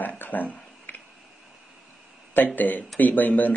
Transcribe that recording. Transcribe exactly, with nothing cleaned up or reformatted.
ខ្លាំងតិចទេពីបីម៉ឺន។